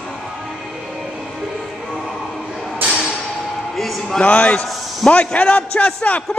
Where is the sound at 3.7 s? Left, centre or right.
Centre.